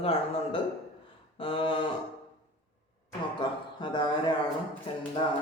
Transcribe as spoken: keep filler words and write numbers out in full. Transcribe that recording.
കാണുന്നുണ്ട്. നോക്കാം അതാരാണ്, എന്താണ്.